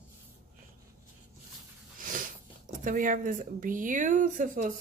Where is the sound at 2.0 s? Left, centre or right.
Right.